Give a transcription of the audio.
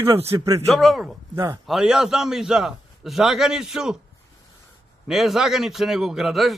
Iglavci pričamo. Dobro. Da. Ali ja znam i za Zaganicu, ne Zaganice, nego